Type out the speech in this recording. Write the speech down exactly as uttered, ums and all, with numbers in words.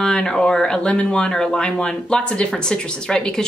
Or a lemon one or a lime one, lots of different citruses, right? Because